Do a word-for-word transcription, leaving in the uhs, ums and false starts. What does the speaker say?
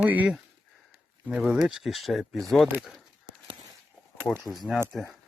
Ну і невеличкий ще епізодик хочу зняти.